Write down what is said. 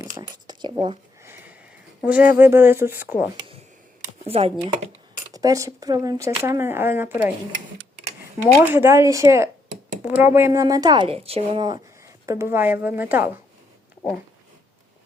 Не знаю, що це таке. Во. Вже вибили тут скло. Заднє. Тепер ще попробуємо це саме, але на переднє. Може, далі ще попробуємо на металі, чи воно пробиває в метал. О.